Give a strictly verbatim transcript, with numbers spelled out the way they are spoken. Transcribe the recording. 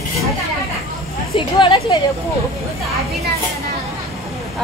సిగ్గు పడట్లే చెప్పు. అభినందన.